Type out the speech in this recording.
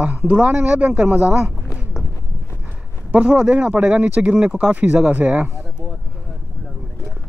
दुड़ाने में है भयंकर मजा ना, पर थोड़ा देखना पड़ेगा, नीचे गिरने को काफ़ी जगह से है। बहुत खुला रोड है यार।